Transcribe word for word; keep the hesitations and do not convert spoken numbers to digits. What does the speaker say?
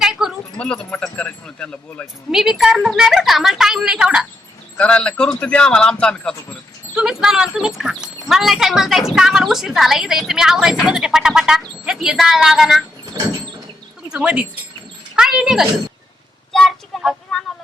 काय करू? तुला म्हणलं होतं मटण करायचं म्हणून, त्यांना बोलायचं म्हणून. मी बी करणार नाही बरं का, मला टाइम नाही तेवढा. करायला नाही, करून तर द्या आम्हाला, आमचं आम्ही खातो परत. तुम्हीच बनवा आणि तुम्हीच खा. मला नाही टाइम, मला जायची कामाला उशीर झाला. इथं इथं मी आवरायचं बघते पटापटा, यात हे जाळ लागा ना तुमचं मधीच काय निघत. चार चिकन.